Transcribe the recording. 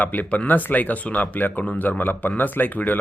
आपले 50 लाईक असून आपल्याकडून जर मला 50 लाईक व्हिडिओला.